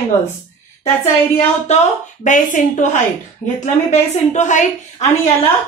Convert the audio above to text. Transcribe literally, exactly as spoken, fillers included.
Angles. त्याचा area होतो base into height. घेतलं मी base into height आणि याला.